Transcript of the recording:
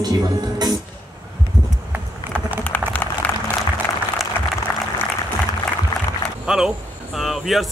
जीवंत है। Hello, we are.